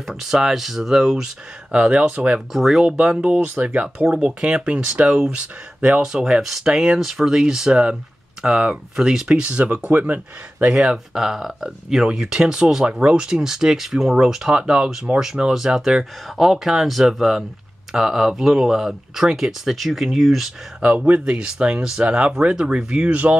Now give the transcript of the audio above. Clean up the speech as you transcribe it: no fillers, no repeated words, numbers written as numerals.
Different sizes of those. They also have grill bundles. They've got portable camping stoves. They also have stands for these pieces of equipment. They have utensils like roasting sticks if you want to roast hot dogs, marshmallows out there, all kinds of little trinkets that you can use with these things. And I've read the reviews on